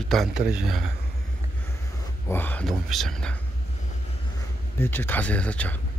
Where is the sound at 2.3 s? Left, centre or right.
Centre.